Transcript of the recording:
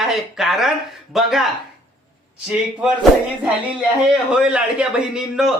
आहे. कारण बघा, चेकवर सही झालेली आहे. होय लाडक्या बहिणींनो.